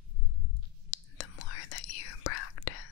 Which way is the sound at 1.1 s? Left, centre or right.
Left.